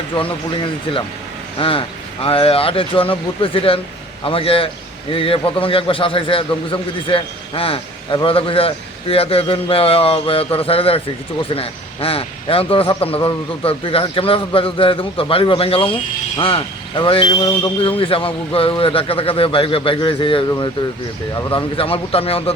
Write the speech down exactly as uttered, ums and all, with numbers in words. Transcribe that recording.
চুয়ান্ন পুলিংয়ে দিচ্ছিলাম। হ্যাঁ, আর আটে চুয়ান্ন বুথ প্রেসিডেন্ট আমাকে ইয়ে প্রথমে একবার শ্বাস আইছে, ধমকি চমকি দিছে। হ্যাঁ, এরপরে তো কইছে, তুই এত এতদিন তোরা সাইডে রাখছি, কিছু করছি না। হ্যাঁ, এখন তোরা ছাড়তাম না, তোর তোর- তুই কেমন রাস্তা বাড়ি দেবো, তোর বাড়ি ভেঙে গেলাম। হ্যাঁ, এবারে এরকম এরকম ধমকি ধমকি দিছে, আমার ধাক্কা ধাক্কা দিয়ে বাইক বাইক রয়েছে। আবার আমি কিছু আমার বুটটা আমি অন্তত।